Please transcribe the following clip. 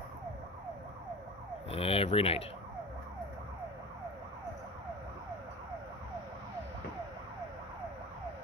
Every night.